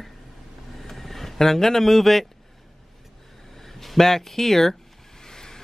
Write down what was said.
And I'm going to move it back here.